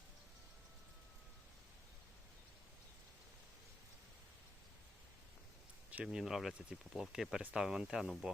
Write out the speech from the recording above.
Чим мені нравляться ці поплавки, переставив антенну, бо